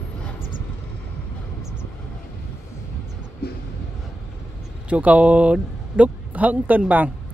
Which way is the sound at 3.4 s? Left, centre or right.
Left.